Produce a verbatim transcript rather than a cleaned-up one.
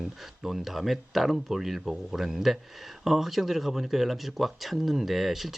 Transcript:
놓은 다음에 다른 볼일 보고 그랬는데 어, 학생들이 가보니까 열람실이 꽉 찼는데 실제.